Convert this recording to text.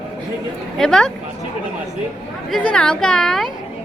हे बघ, तुझं नाव काय?